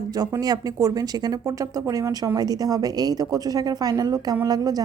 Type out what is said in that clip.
যখনই আপনি করবেন সেখানে পর্যাপ্ত পরিমাণ সময় দিতে হবে। এই তো কচু শাকের ফাইনাল লুক, কেমন লাগলো?